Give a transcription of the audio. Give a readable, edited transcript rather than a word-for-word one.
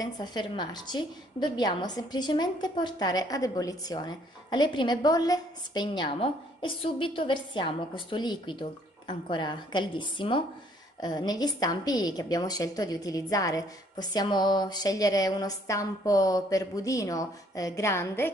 Senza fermarci, dobbiamo semplicemente portare ad ebollizione. Alle prime bolle spegniamo e subito versiamo questo liquido ancora caldissimo negli stampi che abbiamo scelto di utilizzare. Possiamo scegliere uno stampo per budino grande.